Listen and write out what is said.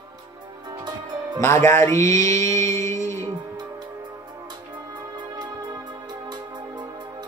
Magari.